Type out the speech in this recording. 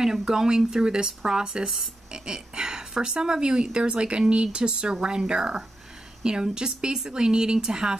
Kind of going through this process. For some of you, there's like a need to surrender, you know, just basically needing to have